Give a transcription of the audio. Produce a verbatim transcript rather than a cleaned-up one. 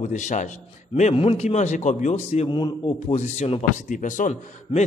Pote chaj. Men moun ki manje kòb yo, se moun opozisyon, nou pap site pèsòn. Men.